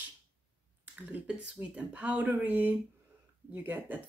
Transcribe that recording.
A little bit sweet and powdery. You get that